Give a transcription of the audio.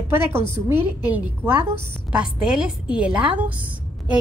Se puede consumir en licuados, pasteles y helados.